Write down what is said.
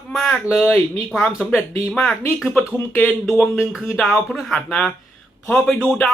มากๆเลย มีความสำเร็จดีมาก นี่คือปฐมเกณฑ์ดวงหนึ่งคือดาวพฤหัสนะ พอไปดูดาว